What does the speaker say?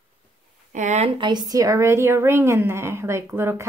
And I see already a ring in there, like little